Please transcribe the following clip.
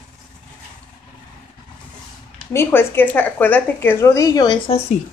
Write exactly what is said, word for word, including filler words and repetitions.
Mijo, es que esa, acuérdate que es rodillo, es así.